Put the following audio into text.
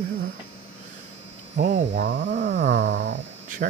Oh, wow. Check.